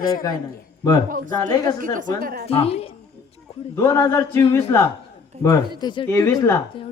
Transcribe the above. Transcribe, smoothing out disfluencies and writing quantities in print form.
काय नाही. बर. झालंय कसं सरपंच, 2024 ला बर. 23 ला.